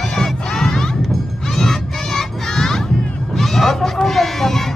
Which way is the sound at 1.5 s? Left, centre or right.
Centre.